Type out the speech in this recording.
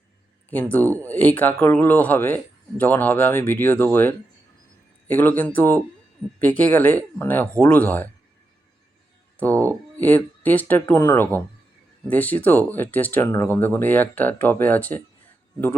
কিন্তু এই কাঁকরোলগুলো হবে, যখন হবে আমি ভিডিও দেবো এর। এগুলো কিন্তু পেকে গেলে মানে হলুদ হয়, তো এর টেস্টটা একটু অন্যরকম, দেশি তো এর টেস্টটা অন্যরকম। দেখুন এই একটা টবে আছে, দুটো।